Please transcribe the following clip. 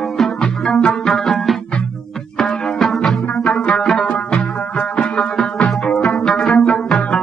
(no speech)